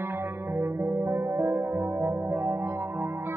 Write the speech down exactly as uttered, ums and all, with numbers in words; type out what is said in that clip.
(no speech)